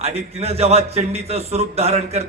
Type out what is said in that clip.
आणि तिनं जेव्हा चंडीचं स्वरूप धारण करते.